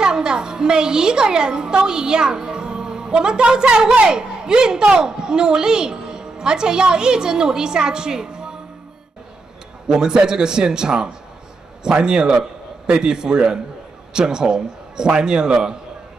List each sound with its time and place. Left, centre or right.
0.0 s a woman's voice: centre
9.8 s a woman's voice: centre